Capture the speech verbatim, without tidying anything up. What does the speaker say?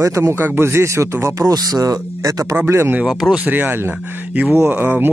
Поэтому как бы здесь вот вопрос, это проблемный вопрос реально. Его